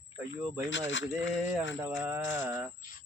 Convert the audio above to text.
ஐயோ பயமாக இருக்குதே ஆண்டவா.